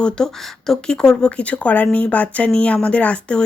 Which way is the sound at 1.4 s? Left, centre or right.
Left.